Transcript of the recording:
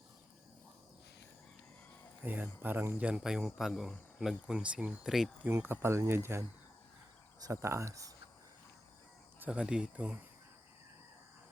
Ayan, parang dyan pa yung pag, oh. Nag-concentrate yung kapal niya dyan sa taas. Saka dito.